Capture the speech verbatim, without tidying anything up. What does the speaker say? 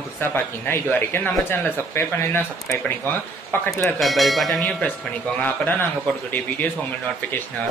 புதுசாக பார்த்தீங்கன்னா இது வரைக்கும் நம்ம சேனலை சப்ஸ்கிரைப் பண்ணினா சப்ஸ்கிரைப் பண்ணிக்கோங்க. பக்கத்தில் இருக்க பெல் பட்டனையும் ப்ரெஸ் பண்ணிக்கோங்க. அப்போ தான் நாங்கள் போடக்கூடிய வீடியோஸ் உங்களுக்கு நோட்டிஃபிகேஷன்.